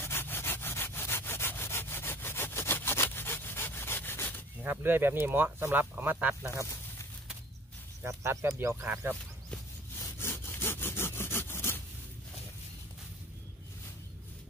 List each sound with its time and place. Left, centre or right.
0.0 s sawing: left
4.6 s speech: right
6.5 s a sound: left
8.1 s speech: right
8.5 s speech: right
10.1 s sawing: left